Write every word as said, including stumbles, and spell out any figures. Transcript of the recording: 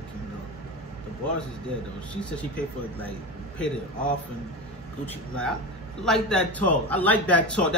King though. The bars is there though. She said she paid for it, like paid it off and Gucci. Like I like that talk. I like that talk.